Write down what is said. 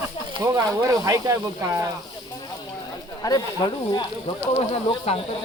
हो का वर हाय काय बघ काय. अरे भडू, गप्प बसा, लोक सांगतात.